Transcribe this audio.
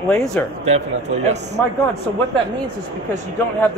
Laser. Definitely, yes. And my God, so what that means is because you don't have